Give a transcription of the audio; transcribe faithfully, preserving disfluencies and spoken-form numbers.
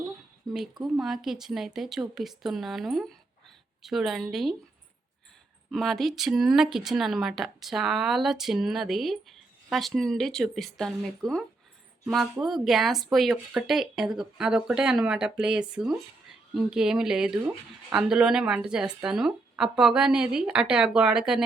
మీకు మా కిచెన్ అయితే చూపిస్తున్నాను చూడండి. మాది చిన్న కిచెన్ అనమాట, చాలా చిన్నది. ఫస్ట్ నుండి చూపిస్తాను మీకు. మాకు గ్యాస్ పొయ్యి ఒక్కటే, అదొక్కటే అనమాట ప్లేసు, ఇంకేమీ లేదు. అందులోనే వంట చేస్తాను. ఆ పొగ అనేది అటు ఆ గోడకనే.